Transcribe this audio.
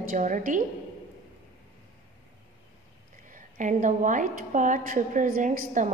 Majority, and the white part represents the